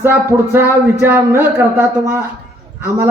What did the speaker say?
पुढचा विचार न करता तुम्हाला आम्हाला.